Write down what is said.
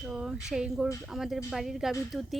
তো সেই গরু আমাদের বাড়ির গাভীর দুধ দিয়ে।